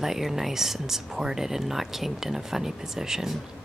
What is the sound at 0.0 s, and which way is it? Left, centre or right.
Speech, centre.